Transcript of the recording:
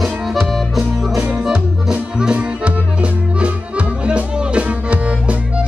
Vamos, Marisol. Vamos lejos.